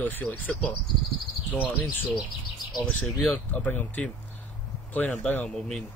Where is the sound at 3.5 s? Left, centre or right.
Left.